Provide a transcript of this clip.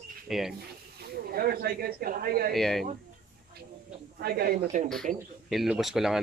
Ayan. Ayan. Nilulubos ko lang.